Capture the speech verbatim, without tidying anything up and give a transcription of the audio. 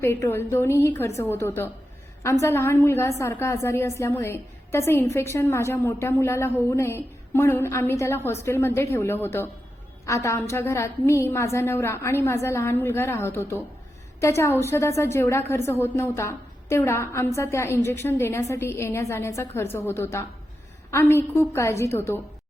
Petrol दोन्हीही खर्च होत होतं. आमचा लहान मुलगा सारखा आजारी असल्यामुळे त्याचं इन्फेक्शन माझ्या मोठ्या मुलाला होऊ नये म्हणून आम्ही त्याला हॉस्टेलमध्ये ठेवलं होतं. आता आमच्या घरात मी, माझा नवरा आणि माझा लहान मुलगा राहत होतो. त्याच्या औषधाचा जेवढा खर्च होत नव्हता तेवढा आमचा त्या इंजेक्शन देण्यासाठी येण्या जाण्याचा खर्च होत होता. आम्ही खूप काळजीत होतो.